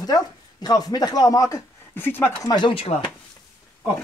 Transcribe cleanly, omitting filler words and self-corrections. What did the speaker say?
Verteld? Die gaan we vanmiddag klaarmaken. Die fiets maak ik voor mijn zoontje klaar. Kom.